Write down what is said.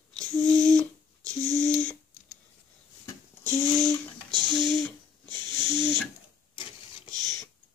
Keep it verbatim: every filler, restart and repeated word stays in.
T T T T T.